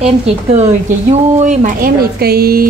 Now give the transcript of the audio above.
Em chị cười, chị vui mà em thì kỳ.